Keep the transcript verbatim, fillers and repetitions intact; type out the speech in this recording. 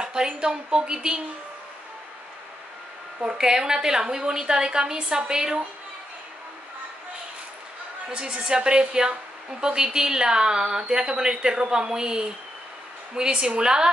Transparenta un poquitín, porque es una tela muy bonita de camisa, pero no sé si se aprecia un poquitín la... Tienes que ponerte ropa muy, muy disimulada.